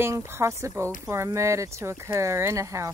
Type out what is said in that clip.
Being possible for a murder to occur in a house.